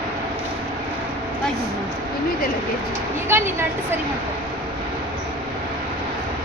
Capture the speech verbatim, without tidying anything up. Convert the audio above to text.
ಇನ್ನೂ ಇದೆ ಲಗೇಜ್. ಈಗ ನಿನ್ನ ಅಂಟು ಸರಿ ಮಾಡ್ಕೊ.